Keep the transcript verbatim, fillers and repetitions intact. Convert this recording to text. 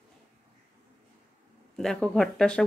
দেখো ঘরটা সব।